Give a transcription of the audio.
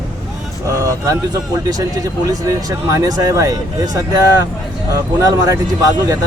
Kranti Chowk police स्टेशनचे जे police निरीक्षक माने साहेब आहे, हे सध्या कुणाल मराठीची बाजू घेतात.